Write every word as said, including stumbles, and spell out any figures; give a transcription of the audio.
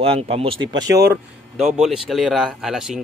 Ang pamusti pasyor, double eskalera, alas singko.